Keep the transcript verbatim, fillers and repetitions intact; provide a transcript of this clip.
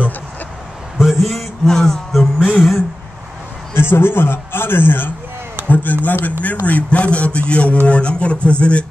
But he was the man, and so we want to honor him with the Loving Memory Brother of the Year Award. I'm going to present it.